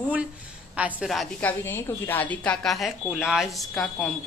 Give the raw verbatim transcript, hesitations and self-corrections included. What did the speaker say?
आज तो राधिका भी गई है क्योंकि राधिका का है कोलाज का।